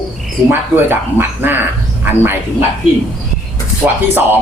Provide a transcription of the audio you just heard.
ครูมัดด้วยกับหมัดหน้า อันหมายถึงหมัดทิ่ม จังหวะที่